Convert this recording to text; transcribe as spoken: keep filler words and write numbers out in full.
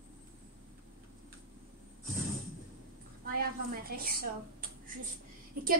Ah ja, van mijn rechts zo. Juist. Ik heb